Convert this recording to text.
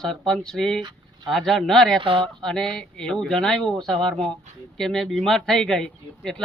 સરપંચ શ્રી હાજર ન રહેતો અને એવું જણાવ્યું સવારમાં કે મેં બીમાર થઈ ગઈ એટલા.